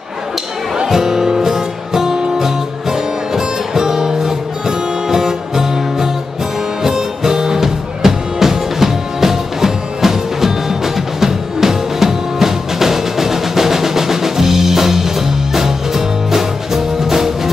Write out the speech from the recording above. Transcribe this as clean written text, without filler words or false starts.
(no speech)